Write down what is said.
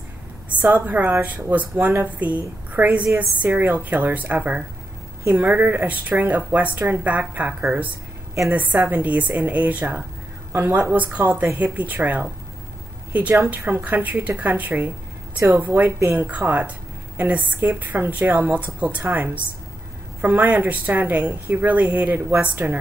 Sobhraj was one of the craziest serial killers ever. He murdered a string of Western backpackers in the 70s in Asia on what was called the Hippie Trail. He jumped from country to country to avoid being caught and escaped from jail multiple times. From my understanding, he really hated Westerners.